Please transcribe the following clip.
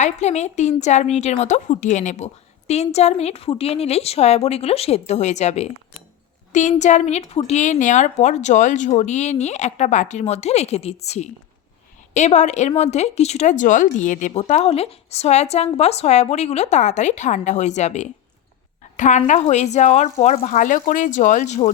High ফ্লেমে 3-4 মিনিটের মতো ফুটিয়ে নেব। 3-4 মিনিট ফুটিয়ে নিলেই সয়াবড়িগুলো সেদ্ধ হয়ে যাবে। 3-4 মিনিট ফুটিয়ে নেওয়ার পর জল ঝরিয়ে নিয়ে একটা বাটির মধ্যে রেখে দিচ্ছি। এবার এর মধ্যে কিছুটা জল দিয়ে দেব, তাহলে সয়াচাঙ্ক বা সয়াবড়িগুলো তাড়াতাড়ি ঠান্ডা হয়ে যাবে। ঠান্ডা হয়ে যাওয়ার পর ভালো করে জল ঝরিয়ে।